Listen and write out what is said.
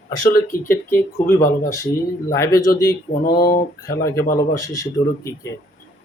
আসলে ক্রিকেটকে খুবই ভালোবাসি। লাইফে যদি কোনো খেলাকে ভালোবাসি সেটা হলো ক্রিকেট।